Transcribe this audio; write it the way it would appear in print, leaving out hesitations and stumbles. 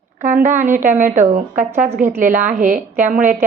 कांदा आणि टोमॅटो कच्चाच घेतलेला आहे, त्यामुळे.